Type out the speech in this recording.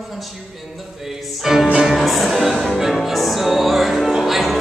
Punch you in the face, stab you with a sword. I